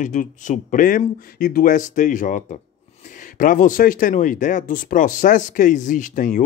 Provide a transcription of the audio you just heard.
Do Supremo e do STJ. Para vocês terem uma ideia dos processos que existem.